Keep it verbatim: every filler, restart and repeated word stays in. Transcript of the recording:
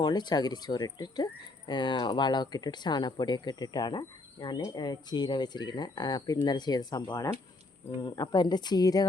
മുകളിൽ ചകിരിച്ചോറിട്ടിട്ട് വളമൊക്കെ ഇട്ടിട്ട് ചാണകപ്പൊടിയൊക്കെ ഇട്ടിട്ടാണ് ഞാൻ ചീര വെച്ചിരിക്കുന്നത്. അപ്പോൾ ഇന്നലെ ചെയ്ത സംഭവമാണ്. അപ്പോൾ എന്റെ ചീര.